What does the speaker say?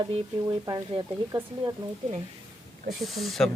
पिवळी, पांढरी. आता ही कसली आहेत माहिती नाही, कशी फुलतात.